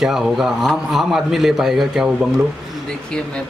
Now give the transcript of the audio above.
क्या होगा? आम आदमी ले पाएगा क्या वो बंगलो? देखिए, मैं